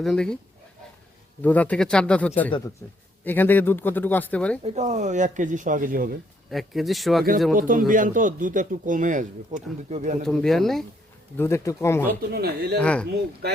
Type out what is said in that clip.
দেন দেখি, দু দাঁত থেকে চার দাঁত হচ্ছে। চার দাঁত হচ্ছে। এখান থেকে দুধ কতটুকু আসতে পারে? এটা 1 কেজি 1.25 কেজি হবে। 1 কেজি 1.25 কেজির মতো দুধ হতে প্রথম বিয়ান তো দুধ একটু কমে আসবে, প্রথম দ্বিতীয় বিয়ান। পারে। প্রথম বিয়ানে দুধ একটু কম হয়। হ্যাঁ।